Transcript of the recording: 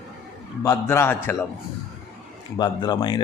Bhadrachalam భద్రమైన.